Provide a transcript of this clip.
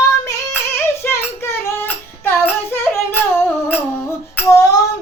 మే శంకర తవ శరణం. ఓం.